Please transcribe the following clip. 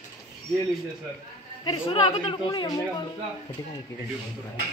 ये लीजिए सर। अरे सुरा आगो तो कोण है?